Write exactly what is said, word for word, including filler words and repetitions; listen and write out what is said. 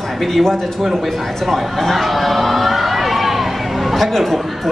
ขายไม่ดีว่าจะช่วยลงไปขายซะหน่อยนะฮะ ถ้าเกิดผมผม